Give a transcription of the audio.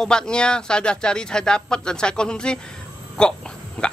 Obatnya saya sudah cari, saya dapat dan saya konsumsi, kok nggak.